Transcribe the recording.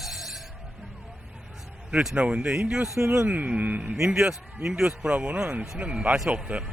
지나고 있는데, 인디오스 브라보는 실은 맛이 없어요.